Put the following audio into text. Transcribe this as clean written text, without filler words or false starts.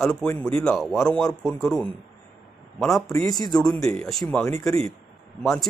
अल्पवयीन मुलीला वारंवार फोन करून मला प्रेयसी जोडून दे अशी मागणी करीत मानसिक.